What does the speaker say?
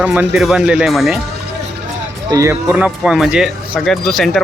मंदिर बनलेलं आहे म्हणे. तर हे पूर्ण म्हणजे सगळ्यात जो सेंटर.